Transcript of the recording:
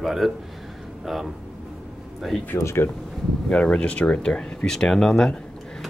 About it. The heat feels good. You got to register right there. If you stand on that,